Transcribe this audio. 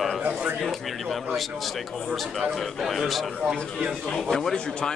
Community members and stakeholders about the Landers Center. And what is your time?